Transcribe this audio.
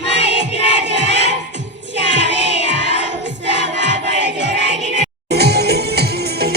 ಯತಿರಾಜ ಶಾಲೆಯ ಉತ್ಸವ ಬಹಳ ಜೋರಾಗಿ.